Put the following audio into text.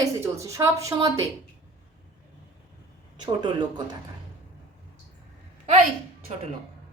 AC চলছে সব সময়তে। ছোট লোক কোথাকার, এই ছোট লোক।